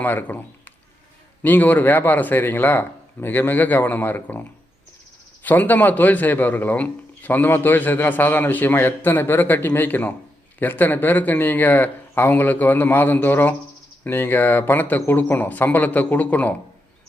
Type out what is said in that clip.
இருக்கணும். நீங்கள் ஒரு வியாபாரம் செய்கிறீங்களா, மிக மிக கவனமாக இருக்கணும். சொந்தமாக தொழில் செய்பவர்களும், சொந்தமாக தொழில் செய்யறதுனா சாதாரண விஷயமா? எத்தனை பேரை கட்டி மேய்க்கணும், எத்தனை பேருக்கு நீங்கள் அவங்களுக்கு வந்து மாதந்தோறும் நீங்கள் பணத்தை கொடுக்கணும், சம்பளத்தை கொடுக்கணும்.